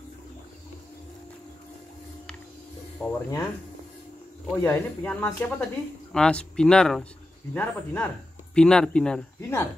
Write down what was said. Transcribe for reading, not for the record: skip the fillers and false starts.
Powernya. Oh ya, ini punya Mas siapa tadi? Mas Binar, Mas. Binar apa Dinar? Binar, Binar. Binar.